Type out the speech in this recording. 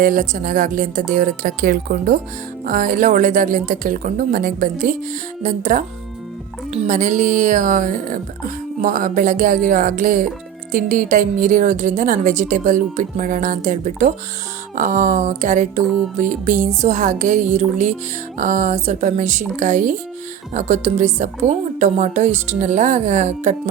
ಎಲ್ಲ ಚೆನ್ನಾಗಾಗಲಿ ಅಂತ ದೇವ್ರ ಹತ್ರ ಕೇಳಿಕೊಂಡು, ಎಲ್ಲ ಒಳ್ಳೇದಾಗಲಿ ಅಂತ ಕೇಳಿಕೊಂಡು ಮನೆಗೆ ಬಂದ್ವಿ. ನಂತರ ಮನೇಲಿ ಬೆಳಗ್ಗೆ ಆಗಲೇ ತಿಂಡಿ ಟೈಮ್ ಮೀರಿರೋದ್ರಿಂದ ನಾನು ವೆಜಿಟೇಬಲ್ ಉಪ್ಪಿಟ್ಟು ಮಾಡೋಣ ಅಂತ ಹೇಳ್ಬಿಟ್ಟು ಕ್ಯಾರೆಟು, ಬೀನ್ಸು ಹಾಗೆ ಈರುಳ್ಳಿ, ಸ್ವಲ್ಪ ಮೆಣಸಿನ್ಕಾಯಿ, ಕೊತ್ತಂಬರಿ ಸೊಪ್ಪು, ಟೊಮೊಟೊ ಇಷ್ಟನ್ನೆಲ್ಲ ಕಟ್.